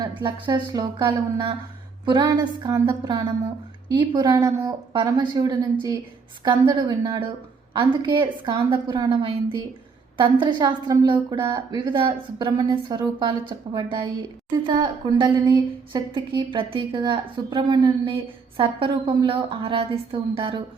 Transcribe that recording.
లక్ష శ్లోకాలు ఉన్న పురాణ స్కాంద పురాణము. ఈ పురాణము పరమశివుడి నుంచి స్కందుడు విన్నాడు. అందుకే స్కాంద పురాణం అయింది. తంత్రశాస్త్రంలో కూడా వివిధ సుబ్రహ్మణ్య స్వరూపాలు చెప్పబడ్డాయి. స్థిత కుండలిని శక్తికి ప్రతీకగా సుబ్రహ్మణ్యుని సర్పరూపంలో ఆరాధిస్తూ ఉంటారు.